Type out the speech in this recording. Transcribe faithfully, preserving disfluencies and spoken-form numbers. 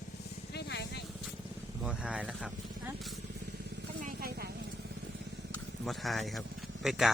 ให้ถ่ายให้ บอทายแล้วครับ ข้างในใครถ่ายให้ บอทายครับ ไปกราบ